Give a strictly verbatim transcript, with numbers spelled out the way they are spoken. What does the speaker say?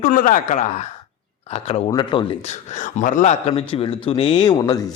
ఉంటున్నదా అక్కడ? అక్కడ ఉండటం లేదు. మరలా అక్కడి నుంచి వెళుతూనే ఉన్నది.